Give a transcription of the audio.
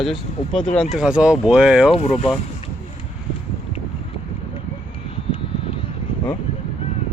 아저씨, 오빠들한테 가서 뭐해요? 물어봐. 어?